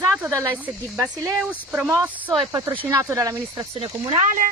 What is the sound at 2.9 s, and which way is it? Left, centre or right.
Speech, right.